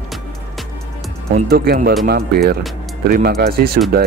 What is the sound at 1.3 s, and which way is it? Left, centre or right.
Speech, right.